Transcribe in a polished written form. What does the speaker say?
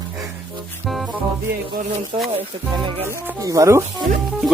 নদী এই পর্যন্ত এসে থেমে গেল। কি মারু?